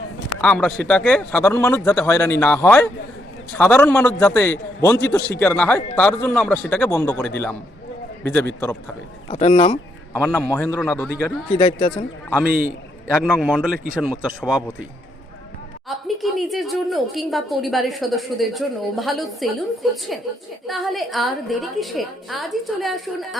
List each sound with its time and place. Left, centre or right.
0.4 s a woman's voice: centre
9.3 s speech: left
10.2 s a man's voice: centre
11.5 s speech: left
12.5 s a man's voice: right
13.1 s a woman's voice: centre
16.0 s a woman's voice: centre